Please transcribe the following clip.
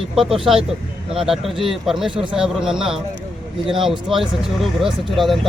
20 ವರ್ಷ ಆಯಿತು ನನ್ನ ಡಾಕ್ಟರ್ ಜಿ ಪರಮೇಶ್ವರ್ ಸಾಹೇಬರು ನನ್ನ ಈಗಿನ ಉಸ್ತುವಾರಿ ಸಚಿವರು, ಗೃಹ ಸಚಿವರಾದಂಥ.